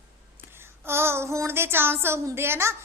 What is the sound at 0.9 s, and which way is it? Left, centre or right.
Speech, right.